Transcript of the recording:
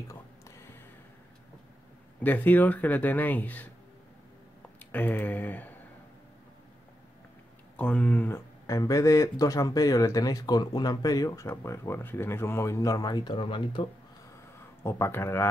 Deciros que le tenéis en vez de 2 amperios le tenéis con 1 amperio, o sea, pues bueno, si tenéis un móvil normalito, normalito, o para cargar.